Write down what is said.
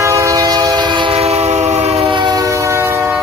(no speech)